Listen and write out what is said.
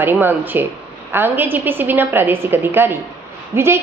માંગ છે. આ અંગે જીપીસીબીના પ્રાદેશિક અધિકારી વિજય